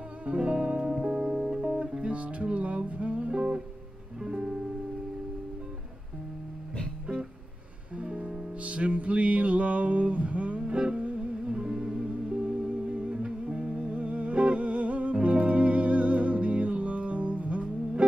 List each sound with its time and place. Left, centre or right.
0.2 s music: right
8.0 s music: right
11.4 s music: right